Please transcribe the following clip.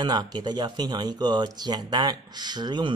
呢，给大家分享一个简单实用。